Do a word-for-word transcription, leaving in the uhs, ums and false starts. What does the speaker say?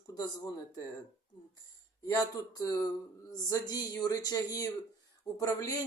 Куди дзвоните? Я тут е, задію рычаги управління.